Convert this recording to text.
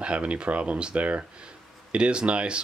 Have any problems there. It is nice.